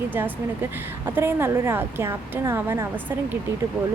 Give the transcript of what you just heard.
ജാസ്മിനൊക്കെ അത്രയും നല്ലൊരു ക്യാപ്റ്റൻ ആവാൻ അവസരം കിട്ടിയിട്ട് പോലും.